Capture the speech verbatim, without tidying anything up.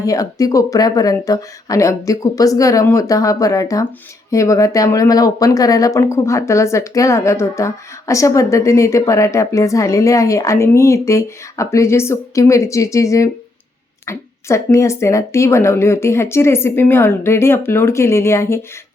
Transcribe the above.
अगदी कोपऱ्यापर्यंत आणि अगदी खूपच गरम होता हा पराठा. हे बघा, त्यामुळे मला ओपन करायला पण खूप हाताला चटके लागत होता. अशा पद्धतीने इथे पराठे आपले झालेले आहे. आणि मी इथे आपली जे सुकी मिरचीची जे चटणी असते ना ती बनवली होती. ह्याची रेसिपी मी ऑलरेडी अपलोड केलेली आहे.